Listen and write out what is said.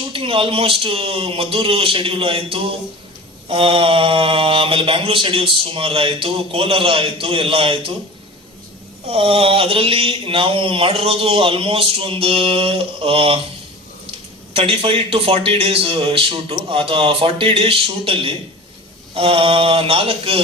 Shooting almost Maddur schedule ಆಯಿತು, ಆಮೇಲೆ Bangalore schedule ಸುಮಾರು ಆಯಿತು, ಕೋಲಾರ ಆಯಿತು, ಎಲ್ಲ ಆಯಿತು. ಅದರಲ್ಲಿ ನಾವು ಮಾಡಿರೋದು ಆಲ್ಮೋಸ್ಟ್ ಒಂದು 35 to 40 days shoot. ಅಥವಾ 40 ಡೇಸ್ ಶೂಟಲ್ಲಿ ನಾಲ್ಕು.